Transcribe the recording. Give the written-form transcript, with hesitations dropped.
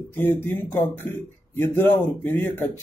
திமுகவுக்கு எதிராக ஒரு பெரிய கட்சி.